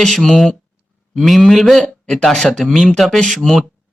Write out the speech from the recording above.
পেশ মু, মিম মিলবে তার সাথে, মিম তা পেশ মুত।